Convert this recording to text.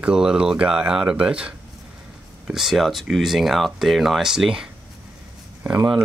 Little guy out a bit. You can see how it's oozing out there nicely. Come on,